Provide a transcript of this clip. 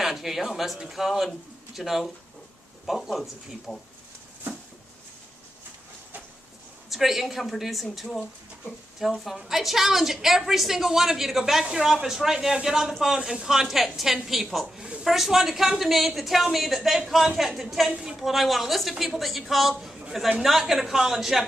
Around here, y'all must be calling, you know, boatloads of people. It's a great income-producing tool, telephone. I challenge every single one of you to go back to your office right now, get on the phone, and contact 10 people. First one to come to me to tell me that they've contacted 10 people, and I want a list of people that you called, because I'm not going to call and check.